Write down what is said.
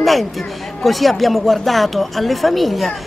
Così abbiamo guardato alle famiglie.